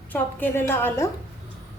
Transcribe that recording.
Chop केलेलं आलं.